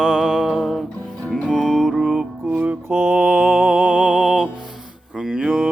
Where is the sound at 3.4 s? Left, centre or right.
Right.